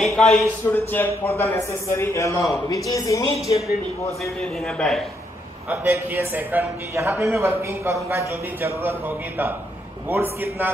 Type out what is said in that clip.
Issued cheque for the necessary amount which is immediately deposited in a bank. अब देखिए second की यहाँ पे मैं वर्किंग करूंगा जो भी जरूरत होगी तब। गुड्स कितना?